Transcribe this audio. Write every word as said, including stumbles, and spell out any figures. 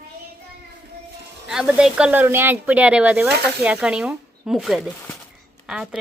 આ બધા કલરોને આજ પડ્યા રહેવા દેવા, પછી આ ઘણી હું મૂકી દે. આ.